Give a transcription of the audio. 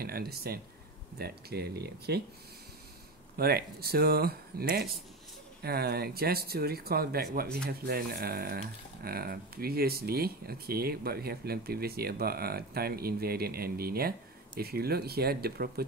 Can understand that clearly. Okay, alright, so let's just to recall back what we have learned previously. Okay, what we have learned previously about time invariant and linear. If you look here, the property.